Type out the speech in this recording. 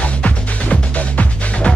(no speech)